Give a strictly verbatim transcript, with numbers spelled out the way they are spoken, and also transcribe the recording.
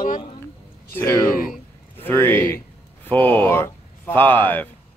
Two, three, four, five.